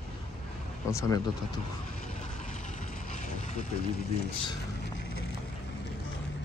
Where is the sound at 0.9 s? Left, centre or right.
Centre.